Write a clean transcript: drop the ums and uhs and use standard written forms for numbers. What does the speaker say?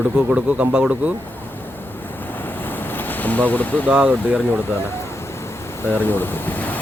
കൊടുക്കൂ കൊടുക്കൂ, കമ്പ കൊടുക്കൂ, കമ്പ കൊടുത്തു. ദാ എറിഞ്ഞു കൊടുത്തു തന്നെ, എറിഞ്ഞു കൊടുത്തു.